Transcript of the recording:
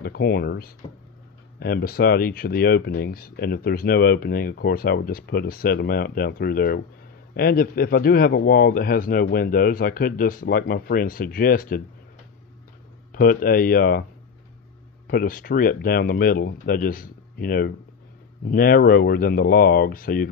The corners and beside each of the openings. And if there's no opening, of course, I would just put a set amount down through there. And if I do have a wall that has no windows, I could just, like my friend suggested, put a strip down the middle that is, you know, narrower than the log, so you've